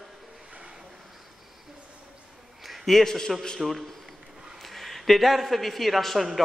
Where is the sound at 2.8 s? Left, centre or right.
Centre.